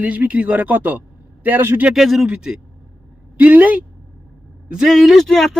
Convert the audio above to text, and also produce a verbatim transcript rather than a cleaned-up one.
ইলিশ বিক্রি করে কত? তেরোশো টাকা কেজির উপরে। কিনলেই যে ইলিশ তুই।